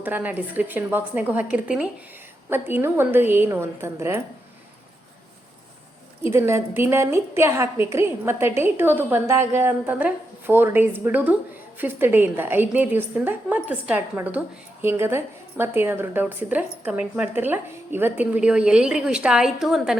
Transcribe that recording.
ನಾ ಡಿಸ್ಕ್ರಿಪ್ಷನ್ ಬಾಕ್ಸ್ನಾಗೂ ಹಾಕಿರ್ತೀನಿ. ಮತ್ತು ಇನ್ನೂ ಒಂದು ಏನು ಅಂತಂದ್ರೆ, ಇದನ್ನು ದಿನನಿತ್ಯ ಹಾಕ್ಬೇಕ್ರಿ. ಮತ್ತು ಡೇಟು ಅದು ಬಂದಾಗ ಅಂತಂದ್ರೆ 4 ಡೇಸ್ ಬಿಡೋದು, ಫಿಫ್ತ್ ಡೇಯಿಂದ, ಐದನೇ ದಿವಸದಿಂದ ಮತ್ತೆ ಸ್ಟಾರ್ಟ್ ಮಾಡೋದು. ಹಿಂಗದ. ಮತ್ತೇನಾದರೂ ಡೌಟ್ಸ್ ಇದ್ರೆ ಕಮೆಂಟ್ ಮಾಡ್ತಿರಲ್ಲ. ಇವತ್ತಿನ ವಿಡಿಯೋ ಎಲ್ರಿಗೂ ಇಷ್ಟ ಆಯಿತು ಅಂತ.